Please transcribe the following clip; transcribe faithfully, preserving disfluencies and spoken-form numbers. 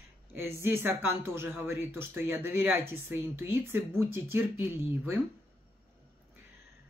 Здесь аркан тоже говорит то, что я доверяйте своей интуиции, будьте терпеливы.